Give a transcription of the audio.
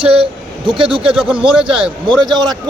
ধুকে ধুকে যখন মরে যায়, মরে যাওয়ার আগ।